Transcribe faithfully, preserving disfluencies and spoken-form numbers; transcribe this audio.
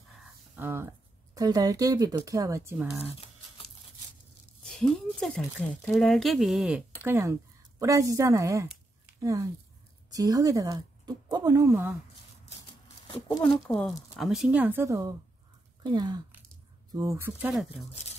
어, 털달개비도 키워봤지만 진짜 잘 커요. 털달개비 그냥 뿌라지잖아요. 그냥 지 흙에다가 뚝 꼽아 놓으면, 뚝 꼽아 놓고 아무 신경 안 써도 그냥 쑥쑥 자라더라고요.